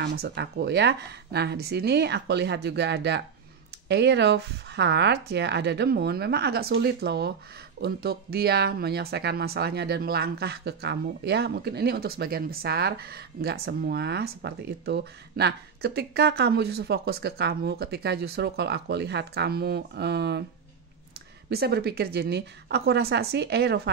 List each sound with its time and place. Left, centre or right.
0.0 s speech: right
21.5 s speech: right